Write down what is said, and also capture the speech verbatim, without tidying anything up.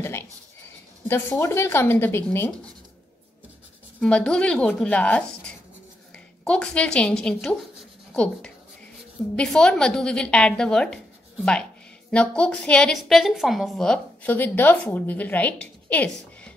Underline. The food will come in the beginning. Madhu will go to last. Cooks will change into cooked. Before Madhu we will add the word by. Now cooks here is present form of verb, so with the food we will write is.